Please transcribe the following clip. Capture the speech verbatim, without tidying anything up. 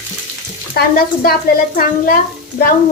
कांदा सुद्धा आपल्याला चांगला ब्राऊन.